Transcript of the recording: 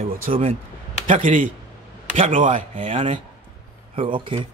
无侧面，劈起来，劈落来，嘿，按呢，好，OK。